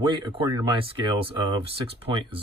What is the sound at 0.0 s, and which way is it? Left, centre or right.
Speech, centre.